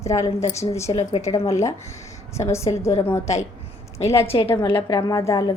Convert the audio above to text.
చిత్రాలను దక్షిణ దిశలో పెట్టడం వల్ల సమస్యలు దూరం అవుతాయి. ఇలా చేయటం వల్ల ప్రమాదాలు.